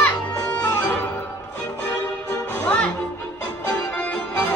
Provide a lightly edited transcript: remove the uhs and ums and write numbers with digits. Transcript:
What?